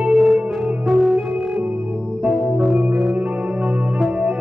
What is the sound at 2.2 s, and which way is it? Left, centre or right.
Organ, centre.